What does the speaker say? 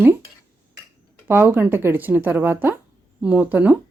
పావు గంట గడిచిన తర్వాత మూతను